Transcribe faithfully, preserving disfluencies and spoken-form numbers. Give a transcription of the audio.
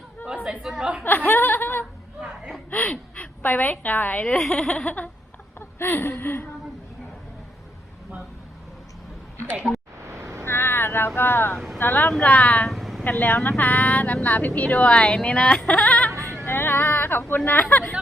โอ้ ใส่ชุดนอน ไปไว้ขายด้วย ค่ะ เราก็จะล่ำลากันแล้วนะคะ ล่ำลาพี่ๆด้วยนี่นะ นะคะ ขอบคุณนะ